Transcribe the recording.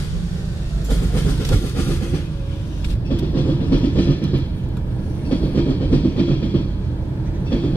(no speech)